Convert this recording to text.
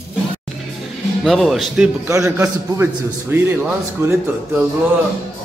No, pa vam še tudi pokažem, kaj so pubeci osvojili lansko leto. To je bilo.